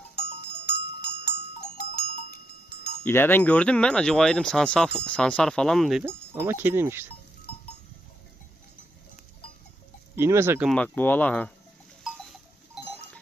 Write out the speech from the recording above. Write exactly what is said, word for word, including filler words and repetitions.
İleriden gördüm ben. Acaba dedim sansar, sansar falan mı dedim. Ama kediymiş işte. İnme sakın bak boğala ha.